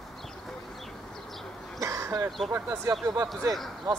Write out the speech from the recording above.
Evet, Toprak nasıl yapıyor bak Kuzey. Nasıl?